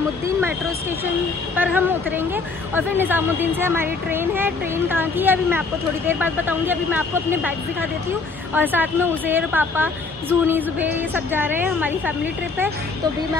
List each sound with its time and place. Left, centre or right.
1.6 s speech: centre
8.5 s speech: centre